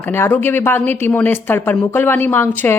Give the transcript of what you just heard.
અને આરોગ્ય વિભાગની ટીમોને સ્થળ પર મોકલવાની માંગ છે.